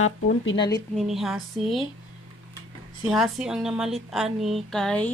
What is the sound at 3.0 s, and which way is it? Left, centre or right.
A woman's voice, centre.